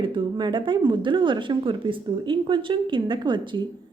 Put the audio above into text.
పెడుతూ మెడపై ముద్దులు వర్షం కురిపిస్తూ ఇంకొంచెం కిందకి వచ్చి.